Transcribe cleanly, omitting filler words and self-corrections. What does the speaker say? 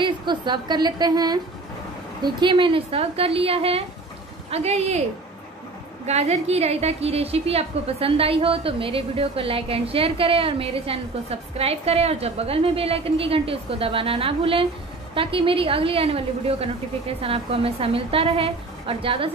इसको सर्व कर लेते हैं। देखिए मैंने सर्व कर लिया है। अगर ये गाजर की रायता की रेसिपी आपको पसंद आई हो तो मेरे वीडियो को like and share करें और मेरे चैनल को सब्सक्राइब करें और जब बगल में बेल आइकन की घंटी उसको दबाना ना भूलें, ताकि मेरी अगली आने वाली वीडियो का नोटिफिकेशन आपको हमेशा मिलता रहे। और ज़्यादा से